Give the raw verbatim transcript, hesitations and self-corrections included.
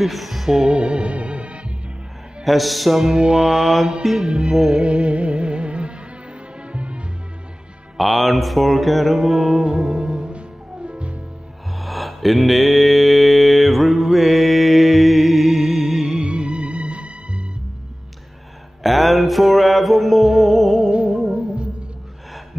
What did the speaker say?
Before has someone been more unforgettable in every way and forevermore.